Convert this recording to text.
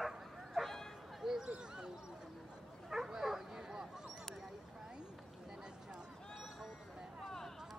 Where's the explosions in this? Well, you watch the A-frame, then a jump, hold the left, a